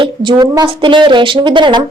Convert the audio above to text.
June മാസത്തിലെ ration വിതരണം.